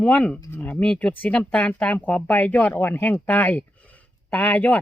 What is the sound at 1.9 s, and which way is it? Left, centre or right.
Speech, left.